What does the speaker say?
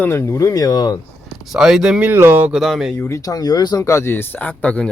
누르면 사이드 미러, 그 다음에 유리창 열선까지 싹 다 그냥.